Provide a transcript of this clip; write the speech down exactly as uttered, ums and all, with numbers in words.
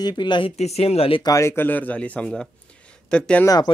जे पिल्लं आहेत ते सेम झाले, काळे कलर झाले समजा, तर त्यांना आपण.